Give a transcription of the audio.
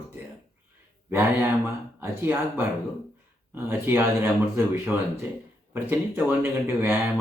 ವ್ಯಾಯಾಮ ಅತಿ ಆಗಬಾರ್ದು. ಅತಿಯಾದರೆ ಅಮೃತ ವಿಷವಂತೆ. ಪ್ರತಿನಿತ್ಯ 1 ಗಂಟೆ ವ್ಯಾಯಾಮ.